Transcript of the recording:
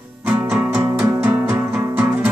(no speech)